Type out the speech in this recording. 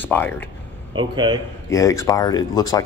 Expired. Okay. Yeah, it expired. It looks like.